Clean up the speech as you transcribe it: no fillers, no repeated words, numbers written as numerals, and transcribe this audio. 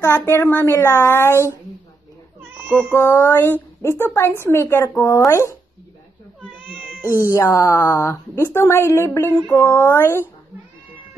Cutter, Mamilay. Kukoy, bist du Peitsmaker, Koy? Ja. Bist du mein Liebling, Koy?